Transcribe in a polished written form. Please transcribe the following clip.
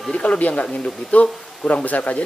Jadi kalau dia nggak nginduk itu kurang besar kajian.